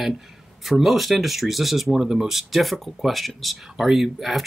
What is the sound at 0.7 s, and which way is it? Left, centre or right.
Speech, centre.